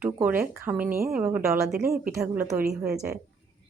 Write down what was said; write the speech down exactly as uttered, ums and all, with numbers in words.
করে খামি নিয়ে এভাবে ডলা দিলে এই পিঠাগুলো তৈরি হয়ে যায়।